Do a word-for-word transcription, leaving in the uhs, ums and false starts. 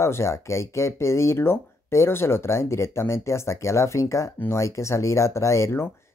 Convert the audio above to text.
O sea que hay que pedirlo, pero se lo traen directamente hasta aquí a la finca, no hay que salir a traerlo.